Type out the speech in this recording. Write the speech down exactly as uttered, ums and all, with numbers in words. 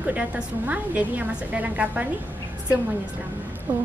Di atas rumah, jadi yang masuk dalam kapal ni semuanya selamat. Oh.